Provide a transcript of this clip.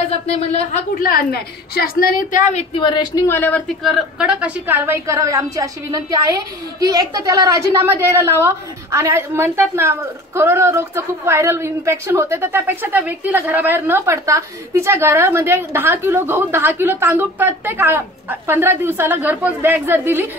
जात नाही म्हणलं हा कुठला अन्याय? शासनाने त्या व्यक्तीवर, रेशनिंगवाल्यावरती कडक अशी कारवाई करावी, आमची अशी विनंती आहे की एक तर त्याला राजीनामा द्यायला लावा. आणि म्हणतात ना, कोरोना रोगचं खूप व्हायरल इन्फेक्शन होते, तर त्यापेक्षा त्या व्यक्तीला घराबाहेर न पडता तिच्या घरामध्ये 10 किलो गहू, 10 किलो तांदूळ प्रत्येक 15 दिवसाला घरपोच बॅग जर दिली.